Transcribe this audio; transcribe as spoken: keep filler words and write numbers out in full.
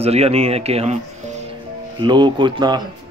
ज़रिया नहीं है कि हम लोगों को इतना।